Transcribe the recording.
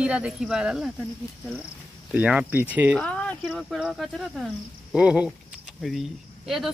खीरा देखी बारल तनी पीछे चलवा। तो यहाँ पीछे आ खीरवा पेड़वा कचरा था। ओहो। ये।